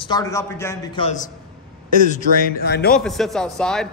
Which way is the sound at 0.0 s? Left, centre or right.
Centre.